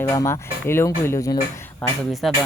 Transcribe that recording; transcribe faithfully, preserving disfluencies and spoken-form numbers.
မှာလေးလုံးခွေလိုချင်လို့ပါဆိုပြီးဆက်သွား။